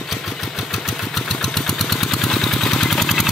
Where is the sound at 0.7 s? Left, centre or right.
Centre.